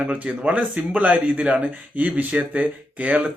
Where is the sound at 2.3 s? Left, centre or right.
Right.